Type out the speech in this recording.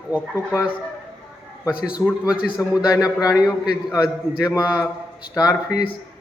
Octopus, પછી શૂળત્વચી સમુદાયના પ્રાણીઓ કે જેમાં સ્ટારફિશ.